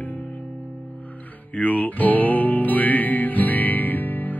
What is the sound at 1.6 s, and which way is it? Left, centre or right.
Music, left.